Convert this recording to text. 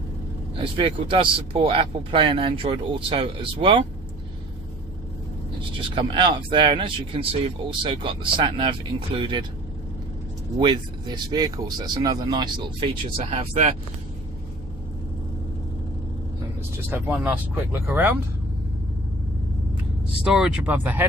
This vehicle does support Apple Play and Android Auto as well. Let's just come out of there, and as you can see, you've also got the sat-nav included with this vehicle, so that's another nice little feature to have there. And let's just have one last quick look around. Storage above the head.